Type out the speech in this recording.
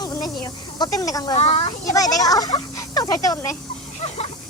못 낸 이유. 너 때문에 간 거여서. 이번에 내가 통 절대 못 내.